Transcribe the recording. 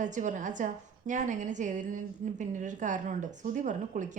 സച്ചി പറഞ്ഞു, അച്ഛാ ഞാൻ അങ്ങനെ ചെയ്തതിന് പിന്നിലൊരു കാരണമുണ്ട്. ശ്രുതി പറഞ്ഞു കുളിക്കാൻ.